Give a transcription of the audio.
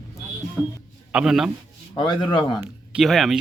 আপনার নাম? ওবায়দুর রহমান। কি হয় আমি?